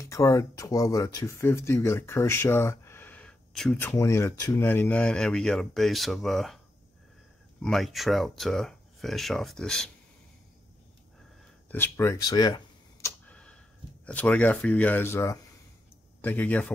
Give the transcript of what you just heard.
Card, 12 out of 250. We got a Kershaw, 220 out of 299, and we got a base of Mike Trout to finish off this break. So yeah, that's what I got for you guys. Thank you again for